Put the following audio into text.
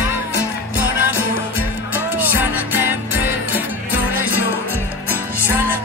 Mon amour, je ne t'aime plus tous les jours. Je ne